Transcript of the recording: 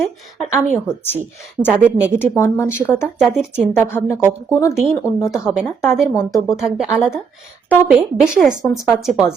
আর আমিও হচ্ছি। যাদের নেগেটিভ মন মানসিকতা, যাদের চিন্তা ভাবনা কখন কোনো দিন উন্নত হবে না, তাদের মন্তব্য থাকবে আলাদা। তবে বেশি রেসপন্স পাচ্ছি।